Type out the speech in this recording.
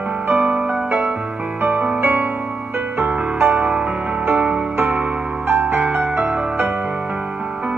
(no speech)